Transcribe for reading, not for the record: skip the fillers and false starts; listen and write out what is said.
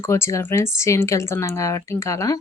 అనుకోవచ్చు కదా ఫ్రెండ్స్, చేనుకి వెళ్తున్నాం కాబట్టి ఇంకా అలా.